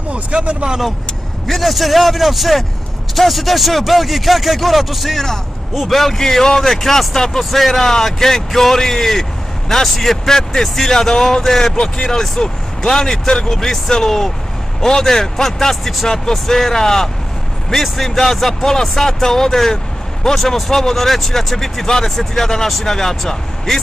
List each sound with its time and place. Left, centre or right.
0.3 s speech: right
1.5 s speech: centre
5.1 s speech: centre
6.1 s speech: centre
16.1 s speech: centre